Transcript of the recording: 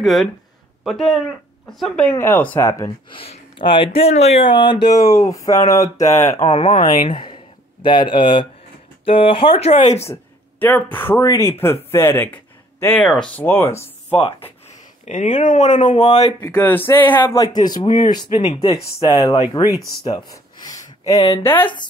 Good. But then something else happened. I then later on though found out that online that the hard drives, they're pretty pathetic. They are slow as fuck. And you don't want to know why? Because they have like this weird spinning disc that like reads stuff. And that's